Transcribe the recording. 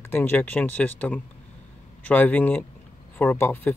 Injection system, driving it for about